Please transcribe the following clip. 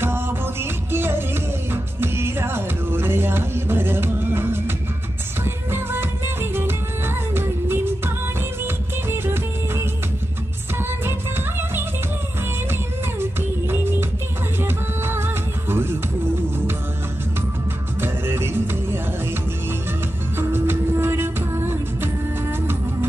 കാവു നീക്കി അരികെ നീലാലോലയായി വരവാ. സ്വർണ്ണവർണ്ണ വിരലാൽ മണ്ണിൻ പാളി നീക്കി വെറുതെ സാന്ധ്യതാളമിതിലെ മിന്നൽ പീലി നീട്ടി വരവായി. ഒരു പൂവായി തരളിതയായി നീ. ഒരു പാട്ടായി.